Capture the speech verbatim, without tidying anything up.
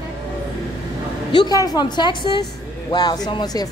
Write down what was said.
You came from Texas? Wow, someone's here.